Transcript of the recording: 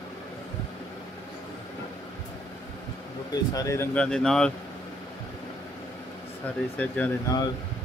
بوٹے سارے رنگاں دے نال، سارے سائزاں دے نال۔